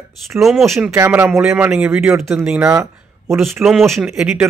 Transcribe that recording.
Slow motion camera மூலயமா நீங்கள் video எடுத்திருந்தீங்கன்னா ஒரு slow motion editor.